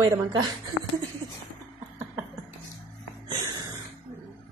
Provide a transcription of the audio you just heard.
Naman ka.